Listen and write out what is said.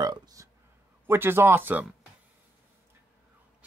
Which is awesome.